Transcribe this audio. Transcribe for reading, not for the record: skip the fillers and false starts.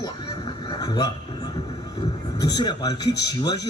शिवा, दुसऱ्या पालखीत शिवाजी.